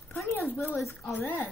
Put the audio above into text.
Pony as well as all that.